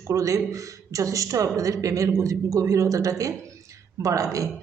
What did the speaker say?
শুক্রদেব যথেষ্ট আপনাদের প্রেমের গভীরতাটাকে বাড়াবে।